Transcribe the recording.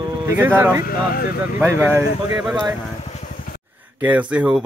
ठीक है, जा रहा हूँ। हाँ, safe journey. Bye bye. Okay, bye bye. कैसे हो?